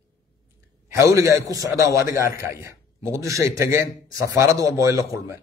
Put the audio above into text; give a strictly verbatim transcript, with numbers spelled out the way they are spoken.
Xawliga ay ku socdaan waa adiga arkaya. Muqdishoay tageen, safaarad walba way la kulmeen.